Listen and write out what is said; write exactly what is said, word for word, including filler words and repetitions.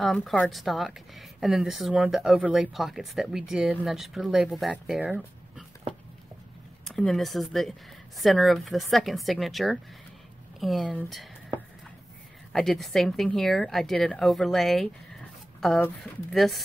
um, cardstock. And then this is one of the overlay pockets that we did, and I just put a label back there. And then this is the center of the second signature. And I did the same thing here. I did an overlay of this.